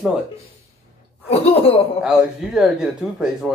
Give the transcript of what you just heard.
Smell it. Alex, you gotta get a toothpaste one.